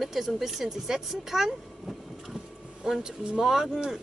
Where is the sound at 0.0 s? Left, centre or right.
Centre.